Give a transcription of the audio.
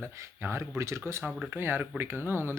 யாருக்கு பிடிச்சிருக்கோ சாப்பிடட்டும், யாருக்கு பிடிக்கலன்னா அவங்க வந்து.